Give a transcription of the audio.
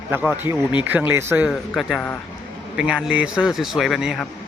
แล้วก็ที่อู่มีเครื่องเลเซอร์ก็จะเป็นงานเลเซอร์สวยๆแบบนี้ครับ